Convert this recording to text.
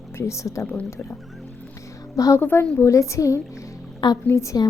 প্রিয় শ্রোতা বন্ধুরা, ভগবান বলেছেন আপনি যেমন